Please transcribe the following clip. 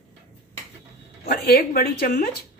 और 1 बड़ी चम्मच।